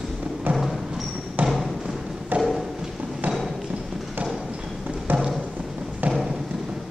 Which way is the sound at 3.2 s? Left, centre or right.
Right.